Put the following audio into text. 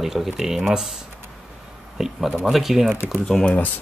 りかけています。はい、まだまだ綺麗になってくると思います。